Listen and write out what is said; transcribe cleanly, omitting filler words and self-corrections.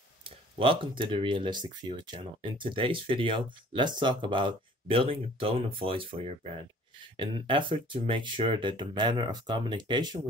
Welcome to the Realistic Viewer channel. In today's video, let's talk about building a tone of voice for your brand. In an effort to make sure that the manner of communication